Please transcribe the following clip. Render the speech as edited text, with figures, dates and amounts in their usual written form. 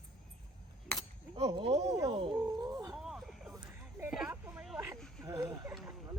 โอ้โห ในรับก็ไม่หวั่น